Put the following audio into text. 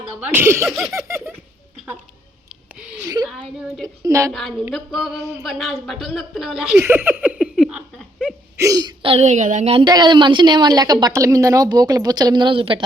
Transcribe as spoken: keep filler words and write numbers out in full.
ఆయన ఏమంటే, నా మీద కోపం, నా బట్టలు నొక్కుతున్నావులే. అదే కదా, ఇంక అంతే కదా, మనిషిని ఏమనలేక బట్టల మీదనో బోకుల బొచ్చల మీదనో చూపెట్టాలి.